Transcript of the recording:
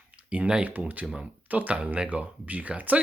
I na ich punkcie mam totalnego bzika. Co